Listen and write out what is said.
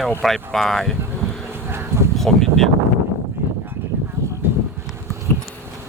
ปลายๆขมนิดเดียว